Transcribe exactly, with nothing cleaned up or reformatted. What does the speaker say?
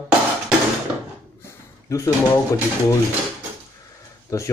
Doucement quand tu poses. Attention.